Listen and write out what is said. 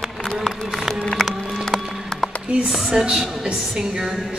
A very good friend of mine. He's such a singer.